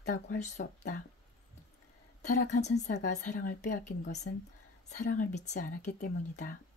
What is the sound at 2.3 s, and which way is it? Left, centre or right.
A woman's voice, left.